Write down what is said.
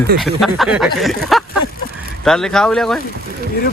તાર લેખા આવું લે કોઈ.